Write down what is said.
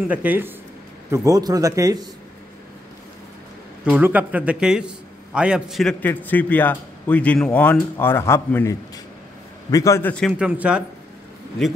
The case, to go through the case, to look after the case, I have selected Sepia within 1.5 minute because the symptoms are.